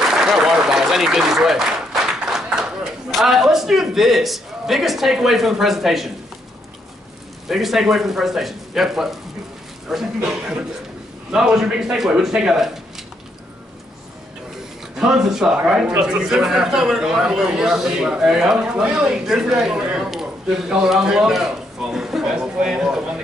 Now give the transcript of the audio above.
I got water bottles. I need to get these away. Let's do this. Biggest takeaway from the presentation. Biggest takeaway from the presentation. Yep, what? No, what's your biggest takeaway? What'd you take out of that? Tons of stuff, right? Different color envelopes. There you go. Different color envelopes. Best plan is the one.